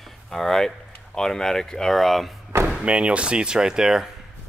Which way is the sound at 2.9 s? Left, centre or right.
Right.